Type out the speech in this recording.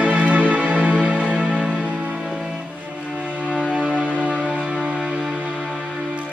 (no speech)